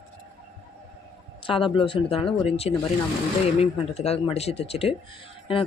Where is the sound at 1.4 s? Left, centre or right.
Centre.